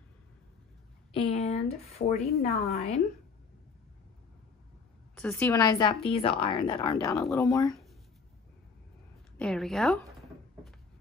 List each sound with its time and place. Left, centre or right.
1.1 s speech: centre
5.1 s speech: centre
9.4 s a woman's voice: centre